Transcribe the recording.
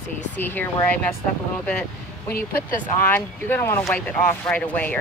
So you see here where I messed up a little bit? When you put this on, you're going to want to wipe it off right away.